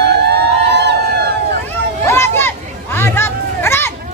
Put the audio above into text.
Hadap kanan.